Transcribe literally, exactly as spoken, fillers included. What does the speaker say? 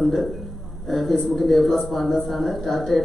ഉണ്ട്. ഫേസ്ബുക്കിന്റെ A plus partners ആണ്. ടാറ്റ.